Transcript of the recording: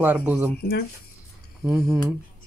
Арбузом. Да. Угу.